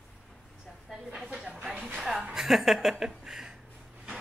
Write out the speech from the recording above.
じゃあ2人でポコちゃん迎えに行くか。